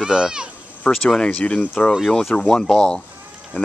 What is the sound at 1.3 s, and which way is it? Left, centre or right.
Speech, left.